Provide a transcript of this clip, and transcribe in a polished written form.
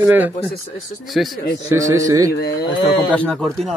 Pues eso es nivel. Sí. Esto compras una cortina.